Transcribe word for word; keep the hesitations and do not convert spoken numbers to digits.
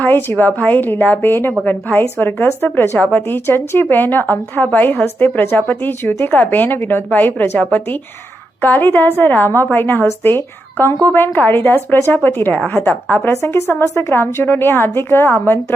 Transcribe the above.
જીવાભાઈ, લીલાબેન મગનભાઈ, સ્વર્ગસ્થ પ્રજાપતિ ચંચીબેન અમથાભાઈ હસ્તે પ્રજાપતિ જ્યોતિકાબેન વિનોદભાઈ પ્રજાપતિ, કાલિદાસ રામાભાઈના હસ્તે કંકુબેન કાળીદાસ પ્રજાપતિ રહ્યા હતા. આ પ્રસંગે સમસ્ત ગ્રામજનોને હાર્દિક આમંત્રણ.